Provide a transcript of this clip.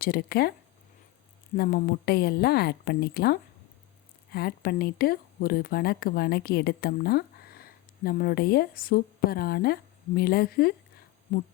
வச்சுருக்க நம்ம முட்டையெல்லாம் ஆட் பண்ணிக்கலாம். ஆட் பண்ணிவிட்டு ஒரு வணக்கு வணக்கி எடுத்தோம்னா நம்மளுடைய சூப்பரான மிளகு முட்டை.